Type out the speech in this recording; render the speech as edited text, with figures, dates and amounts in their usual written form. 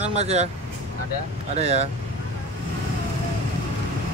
Mas ya? Ada. Ada ya.